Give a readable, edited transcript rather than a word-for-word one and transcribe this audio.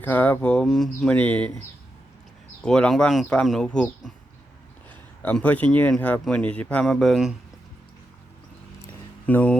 ครับผมมื้อนี้ โกหลังวังฟาร์มหนูพุก อำเภอเชียงยืนครับมื้อนี้สิพามาเบิง หนู